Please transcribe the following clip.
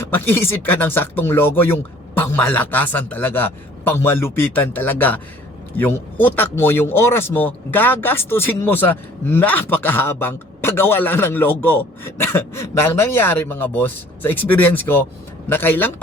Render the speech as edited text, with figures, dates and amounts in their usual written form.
Mag-iisip ka ng saktong logo, yung pangmalakasan talaga, pangmalupitan talaga. Yung utak mo, yung oras mo, gagastusin mo sa napakahabang paggawa lang ng logo. Na ang nangyari, mga boss, sa experience ko, nakailang